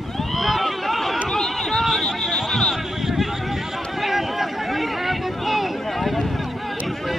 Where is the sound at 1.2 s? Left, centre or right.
Centre.